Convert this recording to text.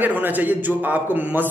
होना चाहिए जो आपको।